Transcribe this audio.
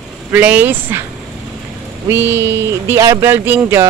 Place. They are building the